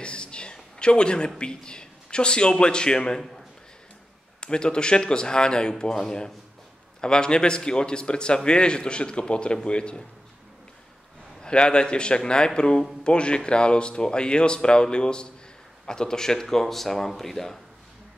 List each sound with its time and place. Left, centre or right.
0.0 s a sound: left
1.4 s a man's voice: left
4.4 s a man's voice: left
11.4 s a man's voice: left; by 17.6 s centre